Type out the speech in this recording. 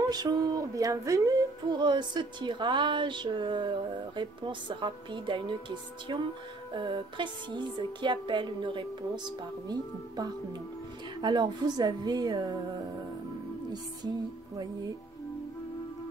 Bonjour, bienvenue pour ce tirage, réponse rapide à une question précise qui appelle une réponse par oui ou par non. Alors vous avez ici, voyez,